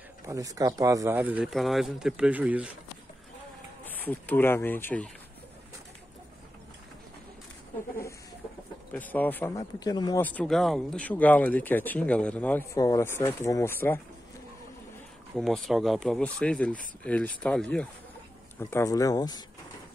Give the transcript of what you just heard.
Para não escapar as aves aí, para nós não ter prejuízo futuramente aí. O pessoal fala, mas por que não mostra o galo? Deixa o galo ali quietinho, galera. Na hora que for a hora certa eu vou mostrar. Vou mostrar o galo para vocês. Ele está ali, ó. Onde tava o Leôncio.